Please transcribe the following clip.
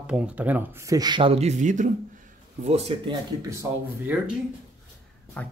Ponta, tá vendo? Fechado de vidro. Você tem aqui, pessoal, o verde.